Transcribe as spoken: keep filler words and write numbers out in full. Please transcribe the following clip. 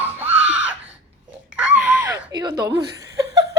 이거 너무.